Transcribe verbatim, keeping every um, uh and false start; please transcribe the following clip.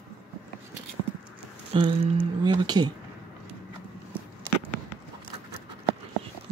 And we have a key.